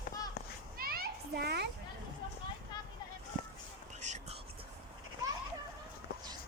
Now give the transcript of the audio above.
Güzel. Başı kaldı.